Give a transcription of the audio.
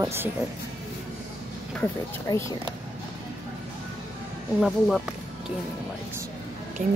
Let's see it. Perfect, right here. LevelUp gaming lights. Gaming.